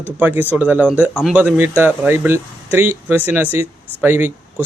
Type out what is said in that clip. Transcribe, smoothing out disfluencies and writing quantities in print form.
துப்பாக்கி சுடுதலில் வந்து 50 metre rifle 3 ஃபெசினசி ஸ்பைவிக்.